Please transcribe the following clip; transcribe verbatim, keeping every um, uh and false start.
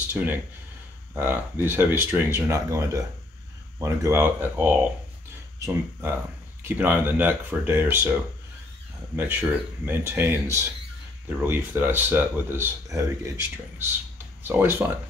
Tuning. Uh, these heavy strings are not going to want to go out at all. So uh, keep an eye on the neck for a day or so. Uh, make sure it maintains the relief that I set with this heavy gauge strings. It's always fun.